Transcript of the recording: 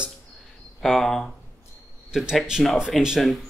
Detection of ancient